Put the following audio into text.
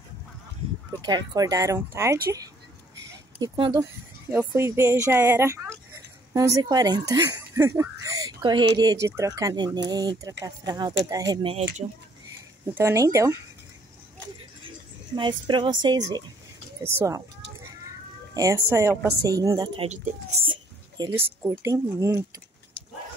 Porque acordaram tarde. E quando eu fui ver já era 11h40. Correria de trocar neném, trocar fralda, dar remédio. Então nem deu. Mas pra vocês verem, pessoal, essa é o passeio da tarde deles. Eles curtem muito.